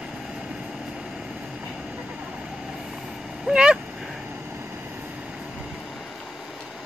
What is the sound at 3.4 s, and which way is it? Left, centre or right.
Speech, centre.